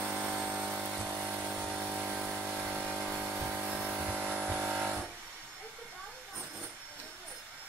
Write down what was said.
(no speech)